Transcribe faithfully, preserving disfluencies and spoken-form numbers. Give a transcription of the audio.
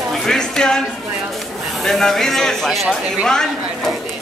Christian Benavides Ivan.